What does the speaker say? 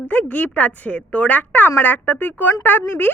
Gift আছে, তোর একটা আমার একটা, তুই কোনটা নিবি?